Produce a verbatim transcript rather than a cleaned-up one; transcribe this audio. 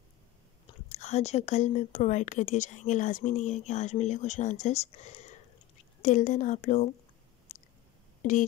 आज या कल में प्रोवाइड कर दिए जाएंगे, लाजमी नहीं है कि आज मिले question answers. Till then आप लोग रीड।